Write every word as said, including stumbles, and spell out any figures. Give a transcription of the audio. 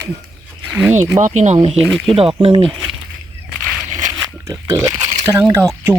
นี่อีกบ่พี่น้องเห็นอีกอยู่ดอกหนึงนี่ ก็เกิดกำลังดอกจู